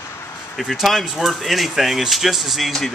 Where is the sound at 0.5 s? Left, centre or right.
Centre.